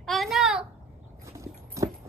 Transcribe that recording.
Oh no!